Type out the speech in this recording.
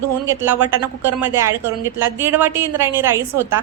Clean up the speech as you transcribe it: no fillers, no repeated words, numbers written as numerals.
धुवून घेतला, वाटाणा कुकरमध्ये ॲड करून घेतला. 1.5 वाटी इंद्रायणी राईस होता.